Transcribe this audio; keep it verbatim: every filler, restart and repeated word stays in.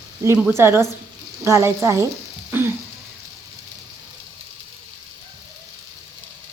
लिंबूचा रस घालायचा आहे.